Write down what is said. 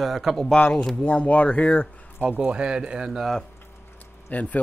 A couple bottles of warm water here. I'll go ahead and fill.